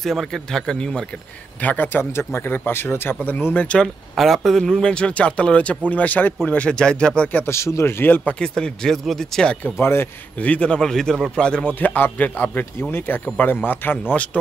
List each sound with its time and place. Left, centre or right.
0.0 s a man's voice: centre
1.6 s a man's voice: left
3.5 s a man's voice: centre
4.1 s a man's voice: centre
7.4 s a man's voice: left
8.0 s a man's voice: left
8.4 s a man's voice: centre
9.8 s a man's voice: left
10.4 s a man's voice: centre
11.6 s a man's voice: left